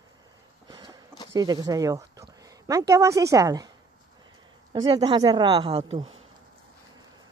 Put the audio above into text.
Siitäkö se johtuu? Menkää vaan sisälle. No sieltähän se raahautuu.